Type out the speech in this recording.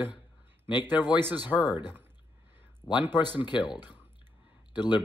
Make their voices heard. One person killed. Deliberately.